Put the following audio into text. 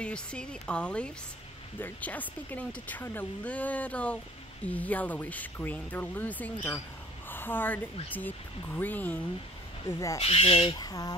You see the olives? They're just beginning to turn a little yellowish green. They're losing their hard, deep green that they have.